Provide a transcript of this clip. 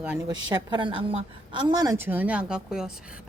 아니고 새파란 악마, 악마는 전혀 안 같고요.